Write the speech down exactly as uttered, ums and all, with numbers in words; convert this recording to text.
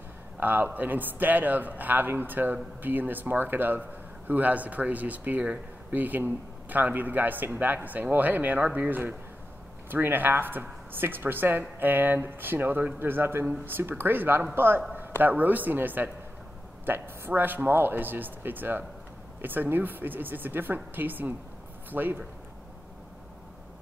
Uh, and instead of having to be in this market of who has the craziest beer, we can kind of be the guy sitting back and saying, well, hey, man, our beers are three and a half to six percent, and you know, there, there's nothing super crazy about them, but that roastiness, that that fresh malt is just, it's a, it's a new, it's, it's, it's a different tasting flavor.